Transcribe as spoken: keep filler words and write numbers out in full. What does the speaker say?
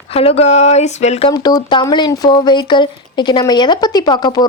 Hello guys, welcome to Tamil Info Vehicle. இன்றைக்கி நம்ம எதை பற்றி பார்க்க போகிறோம்?